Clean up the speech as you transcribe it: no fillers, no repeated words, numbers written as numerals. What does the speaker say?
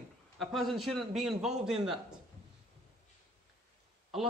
A person shouldn't be involved in that. Allah.